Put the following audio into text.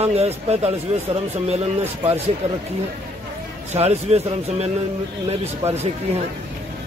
है। 45वें श्रम सम्मेलन ने सिफारिशें कर रखी हैं, 46वें श्रम सम्मेलन ने भी सिफारिशें की हैं।